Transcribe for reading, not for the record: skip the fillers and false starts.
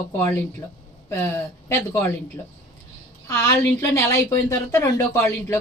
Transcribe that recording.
కోళ్ళ ఇంట్లో, పెద్ద కోళ్ళ ఇంట్లో. వాళ్ళ ఇంట్లో నెల అయిపోయిన తర్వాత రెండో కోళ్ళ ఇంట్లోకి.